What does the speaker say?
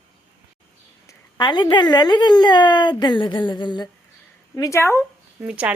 आले दल्ल, आले दल्ल दल्ल दल्ल दल्ल. मी जाऊ, मी चाल.